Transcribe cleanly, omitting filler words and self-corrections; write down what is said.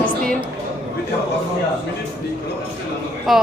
Steel.